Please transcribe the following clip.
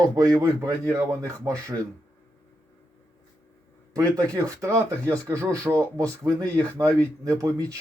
Бойових бронірованих машин. При таких втратах я скажу, що москвини їх навіть не помічали.